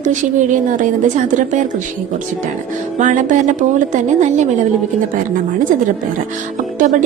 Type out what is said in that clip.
കൃഷി വീഡിയോ എന്ന് പറയുന്നത് ചതുരപ്പയർ കൃഷിയെ കുറിച്ചിട്ടാണ്. വാഴപ്പയറിനെ പോലെ തന്നെ നല്ല വിളവ് ലഭിക്കുന്ന പയറിനമാണ് ചതുരപ്പയർ. ഒക്ടോബർ